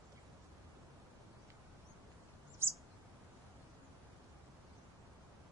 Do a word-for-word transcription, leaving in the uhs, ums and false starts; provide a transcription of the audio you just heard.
(no speech)